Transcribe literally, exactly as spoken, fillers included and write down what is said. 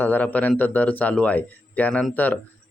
हजारापर्यंत दर चालू आहे. त्यानंतर.